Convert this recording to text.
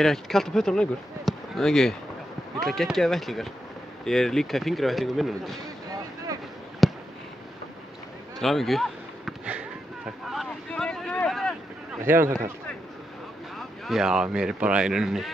Er ekkert kalt á puttunum lengur. Það ekki. Ég ætla að geggjaða vettlingar. Ég er líka í fingravettlingum innan undir. Til hamingju. Takk. Er þér ennþá kalt? Já, mér er bara í rauninni.